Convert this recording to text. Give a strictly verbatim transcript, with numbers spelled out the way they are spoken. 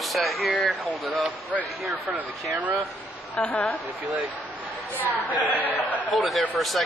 Set here, hold it up right here in front of the camera. Uh-huh. And if you like, hold it there for a second.